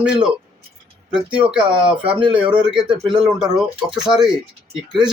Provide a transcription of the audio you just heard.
ఫ్యామిలీలో ప్రతి ఒక్క ఫ్యామిలీలో ఎవరెవరికైతే పిల్లలు ఉంటారో ఒక్కసారి ఈ క్రేజీ.